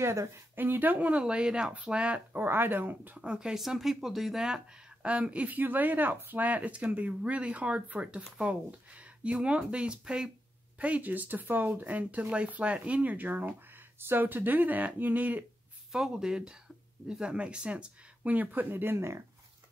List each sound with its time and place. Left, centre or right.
0.0 s speech: right
0.6 s speech: right
1.2 s speech: centre
2.3 s speech: right
3.2 s speech: centre
10.8 s speech: right
15.9 s speech: centre; by 19.2 s right